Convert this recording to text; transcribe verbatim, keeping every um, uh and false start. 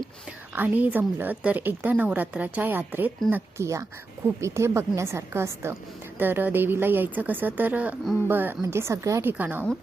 आणि जमलं तर एकदा नवरात्राच्या यात्रेत नक्की या, खूप इथे बघण्यासारखं असतं. तर देवीला यायचं कसं, तर ब म्हणजे सगळ्या ठिकाणाहून.